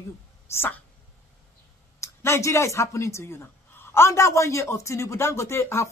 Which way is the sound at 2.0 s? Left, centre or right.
Left.